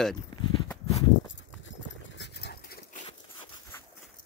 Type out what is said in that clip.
Good.